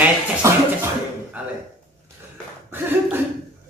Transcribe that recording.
Neces, neces. Ale.